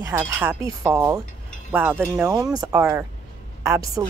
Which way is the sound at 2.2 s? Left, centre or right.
Centre.